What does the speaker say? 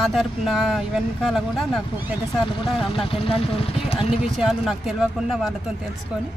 నా వెనకాల కూడా నాకు పెద్ద సార్లు కూడా నాకు ఎన్నంటూ ఉండి అన్ని విషయాలు నాకు తెలియకుండా వాళ్ళతో తెలుసుకొని.